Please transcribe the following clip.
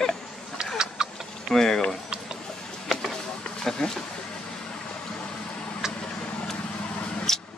មើលកូន។